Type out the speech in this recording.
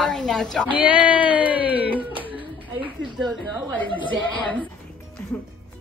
Yay! I don't know what is that.